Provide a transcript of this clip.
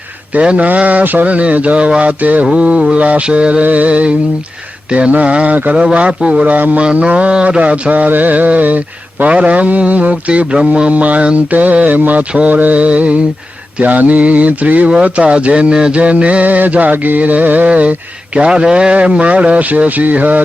તેના શરણે જવા તે હુલાસે રે. તેના કરવા પૂરા મનોરથ રે, પરમ મુક્તિ બ્રહ્મમાં અંતે મથો રે. ત્યાંની ત્રીવતા જેને જેને જાગી રે, ક્યારે મળશે શ્રી.